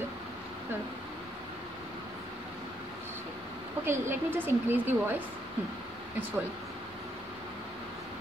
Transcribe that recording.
Okay, let me just increase the voice. It's full.